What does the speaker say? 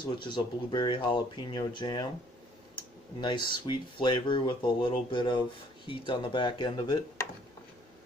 Which is a blueberry jalapeno jam. Nice sweet flavor with a little bit of heat on the back end of it.